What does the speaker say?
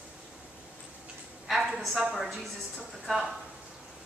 After the supper, Jesus took the cup.